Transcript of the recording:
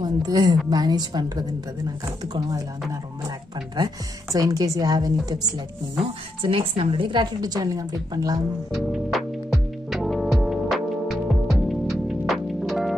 வந்து மேனேஜ் பண்ணுறதுன்றது நான் கற்றுக்கணும். அதில் வந்து நான் ரொம்ப லேக் பண்ணுறேன். So in case you have any tips, let me know. So next நம்மளுடைய gratitude journaling complete பண்ணலாம்.